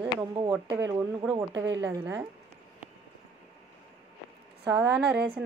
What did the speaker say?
ரொம்ப ஒட்டவே இல்லை, ஒன்று கூட ஒட்டவே இல்லை. அதில் சாதாரண ரேஷன்.